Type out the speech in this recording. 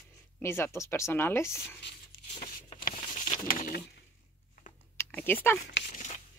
Mis datos personales. Y aquí está.